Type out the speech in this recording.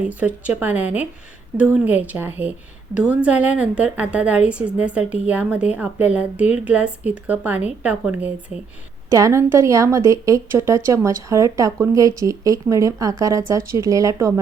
स्वच्छ पाण्याने धुवून घ्यायची आहे. धुवून झाल्यानंतर आता डाळी शिजण्यासाठी यामध्ये आपल्याला 1.5 ग्लास इतकं पाणी टाकून घ्यायचं आहे. त्यानंतर यामध्ये 1 छोटा चमच हळद टाकून घ्यायची, 1 मीडियम आकाराचा चिरलेला टोमॅटो.